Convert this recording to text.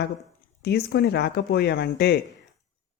తీసుకొని రాకపోయావంటే.